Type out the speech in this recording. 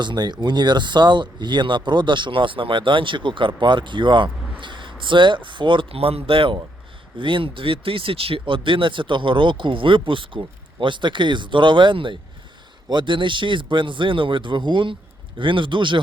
Універсал є на продаж у нас на майданчику CarPark.ua. Це Ford Mondeo. Він 2011 року випуску. Ось такий здоровенний. 1,6 бензиновий двигун. Він в дуже